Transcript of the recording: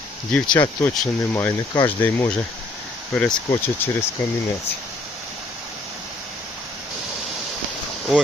Дівчат точно немає, не кожен може перескочити через камінець.